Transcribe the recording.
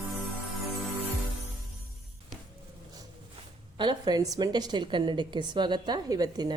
Hello friends, Mandya style ಕನ್ನಡಕ್ಕೆ ಸ್ವಾಗತ. ಇವತ್ತಿನ